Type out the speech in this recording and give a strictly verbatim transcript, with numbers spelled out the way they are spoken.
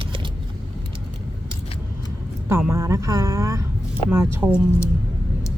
ต่อมานะคะ มาชม